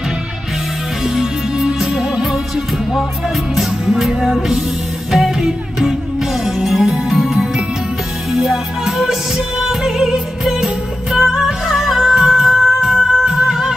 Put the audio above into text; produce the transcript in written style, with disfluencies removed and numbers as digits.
你招手传情，欲面对梦，也有啥物你不敢？